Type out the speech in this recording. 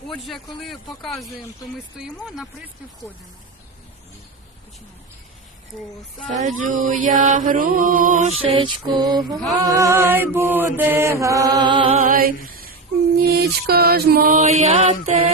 Отже, коли показуємо, то ми стоїмо, на приспів ходимо. Починаємо. Саджу я грушечку, гай буде гай, нічко ж моя.